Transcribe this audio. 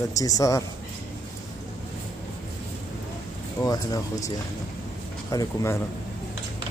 انتصار. وحنا اخوتي إحنا خليكم معنا.